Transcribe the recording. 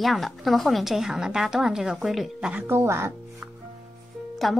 样的。那么后面这一行呢，大家都按这个规律把它勾完。到末。